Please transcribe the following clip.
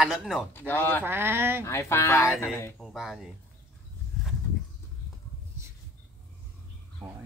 Lẫn rồi. Rồi. Ai pha? Ai pha gì? Không pha gì.